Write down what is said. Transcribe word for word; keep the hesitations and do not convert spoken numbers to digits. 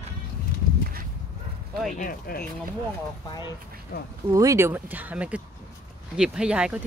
ก็หยิบกิ่งมะม่วงออกไป อุ้ยเดี๋ยวมันมันก็ หยิบให้ยายเขา